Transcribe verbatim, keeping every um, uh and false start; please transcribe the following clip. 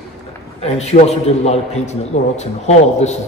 And she also did a lot of painting at Laurelton Hall. This is